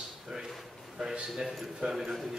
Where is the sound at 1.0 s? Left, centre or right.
Centre.